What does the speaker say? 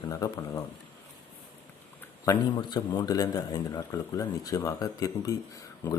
பண்ணலாம். பண்ணி முடித்த 3லேருந்து 5 நாட்களுக்குள்ளே நிச்சயமாக திரும்பி உங்கள்.